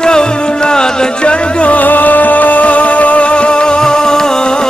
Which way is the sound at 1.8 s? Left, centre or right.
Left.